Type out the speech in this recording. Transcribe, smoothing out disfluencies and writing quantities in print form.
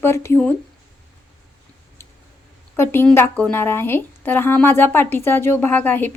ठेवून कटिंग दाखवणार आहे. तर हा माझा पाठीचा जो भाग आहे.